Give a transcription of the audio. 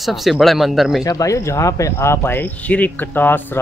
सबसे बड़े मंदिर में। अच्छा भाई, जहाँ पे आप आए श्री कटास।